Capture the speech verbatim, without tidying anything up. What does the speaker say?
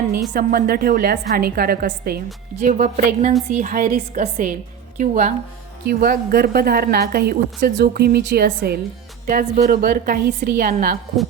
संबंध ठेवल्यास हानिकारक असते. जेव्हा pregnancy high risk असेल किंवा किंवा गर्भधारणा काही उच्च जोखमीची असेल. त्याचबरोबर काही स्त्रियांना खूप.